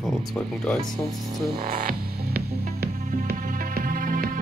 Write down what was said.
2.1 Soundsystem.